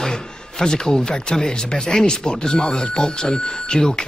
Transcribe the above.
Physical activity is the best. Any sport, doesn't matter whether it's boxing, judo,